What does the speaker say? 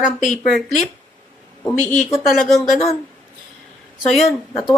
Paper clip. Umiikot talagang ganon. So, yun. Natuwa.